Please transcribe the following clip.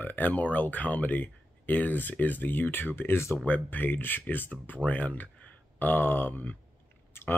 MRL Comedy is the YouTube, is the web page, is the brand.